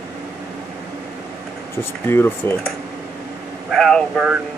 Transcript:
Just beautiful. Halliburton.